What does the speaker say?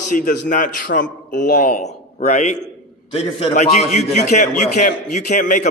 Does not trump law, right? They can set a like you can't make a